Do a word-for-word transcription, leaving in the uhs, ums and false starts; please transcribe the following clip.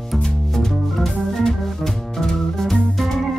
(no speech)